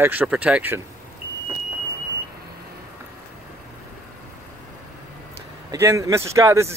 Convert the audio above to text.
Extra protection. Again, Mr. Scott, this is